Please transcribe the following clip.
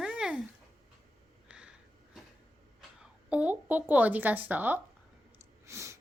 어? 꼬꼬 어디 갔어?